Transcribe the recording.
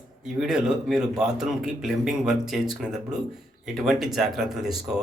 ఈ వీడియోలో మీరు బాత్రూమ్కి ప్లంబింగ్ వర్క్ చేయించుకునేటప్పుడు ఎటువంటి జాగ్రత్తలు తీసుకోవాలి.